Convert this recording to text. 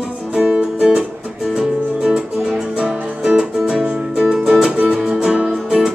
(no speech)